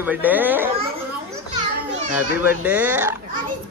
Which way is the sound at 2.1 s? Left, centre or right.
Centre.